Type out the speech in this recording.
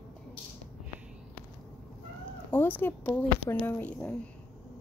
Always get bullied for no reason.